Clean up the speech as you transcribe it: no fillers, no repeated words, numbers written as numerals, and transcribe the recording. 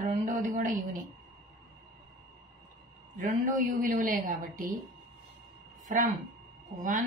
రెండోది కూడా యూనే, రెండు యూ విలువలే కాబట్టి ఫ్రమ్ 1.